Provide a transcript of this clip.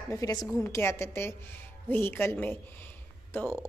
में फिर ऐसे घूम के आते थे व्हीकल में। तो।